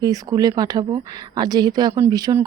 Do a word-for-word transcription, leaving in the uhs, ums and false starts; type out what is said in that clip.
স্কুলে পাঠাবো। আর যেহেতু এখন ভীষণ।